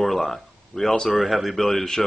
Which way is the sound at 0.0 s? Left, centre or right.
Centre.